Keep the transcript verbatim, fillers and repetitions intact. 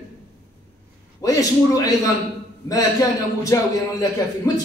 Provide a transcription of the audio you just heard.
ويشمل أيضا ما كان مجاورا لك في المتجر.